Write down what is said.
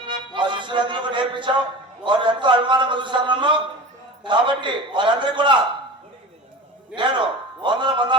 మా శిష్యులందరూ కూడా నేర్పించాం. వారు ఎంతో అభిమానంగా చూశారు నన్ను. కాబట్టి వారందరికీ కూడా నేను వందల.